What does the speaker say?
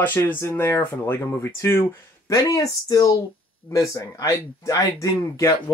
Plushes in there from the Lego Movie 2. Benny is still missing. I didn't get